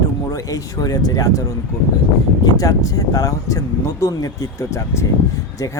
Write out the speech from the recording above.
Tomorrow এই স্বৈরাচারী আচরণ করবে। কি চাচ্ছে তারা? হচ্ছে নতুন নেতৃত্ব চাচ্ছে, যেখানে।